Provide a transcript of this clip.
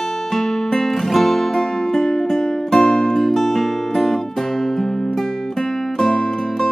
(no speech)